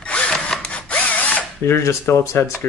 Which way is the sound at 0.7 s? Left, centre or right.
Left.